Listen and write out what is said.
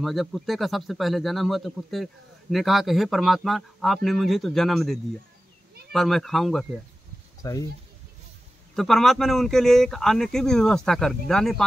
जब कुत्ते का सबसे पहले जन्म हुआ तो कुत्ते ने कहा कि हे परमात्मा, आपने मुझे तो जन्म दे दिया, पर मैं खाऊंगा क्या? सही। तो परमात्मा ने उनके लिए एक अन्न की भी व्यवस्था कर दी, दाने।